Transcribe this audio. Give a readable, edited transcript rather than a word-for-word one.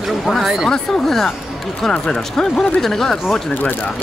Ona samo gleda ko nas gleda. Šta me bola briga, ne gleda ko hoće ne gleda.